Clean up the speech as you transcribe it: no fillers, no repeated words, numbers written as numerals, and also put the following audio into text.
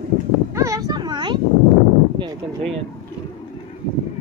No, that's not mine. Yeah, I can see it.